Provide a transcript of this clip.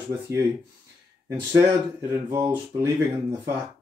With you. Instead, it involves believing in the fact